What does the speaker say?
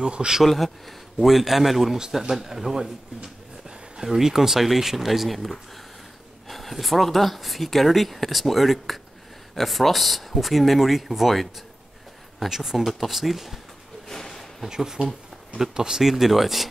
يخشوا لها، والأمل والمستقبل اللي هو ال reconciliation اللي عايزين يعملوه. الفراغ ده فيه جاليري اسمه إيريك فروس، وفيه ال Memory Void. هنشوفهم بالتفصيل دلوقتي.